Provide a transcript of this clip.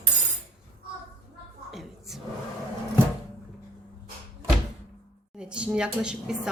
Evet. Evet, şimdi yaklaşık bir saat.